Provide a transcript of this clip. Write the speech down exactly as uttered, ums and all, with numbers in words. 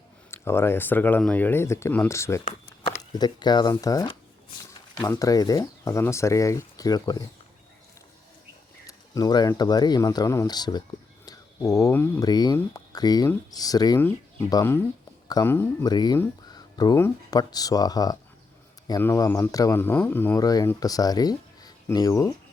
ಅವರ ಹೆಸರುಗಳನ್ನು ಹೇಳಿ ಇದಕ್ಕೆ ಮಂತ್ರಿಸಬೇಕು. ಇದಕ್ಕೆ ಆದಂತಹ ಮಂತ್ರ ಇದೆ, ಅದನ್ನು ಸರಿಯಾಗಿ ಕೇಳ್ಕೊಳ್ಳಿ. ನೂರ ಎಂಟು ಬಾರಿ ಈ ಮಂತ್ರವನ್ನು ಮಂತ್ರಿಸಬೇಕು. ಓಂ ಹ್ರೀಂ ಕ್ರೀಂ ಶ್ರೀಂ ಬಂ ಕಂ ರೀಂ ರೂಂ ಪಟ್ ಸ್ವಾಹ ಎನ್ನುವ ಮಂತ್ರವನ್ನು ನೂರ ಎಂಟು ಸಾರಿ ನೀವು.